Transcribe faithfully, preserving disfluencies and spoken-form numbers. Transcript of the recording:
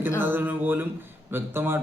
ക്കുന്നതിന് പോലും വ്യക്തമായിട്ട്.